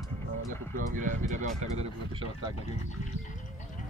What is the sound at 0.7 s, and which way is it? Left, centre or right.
Speech, right.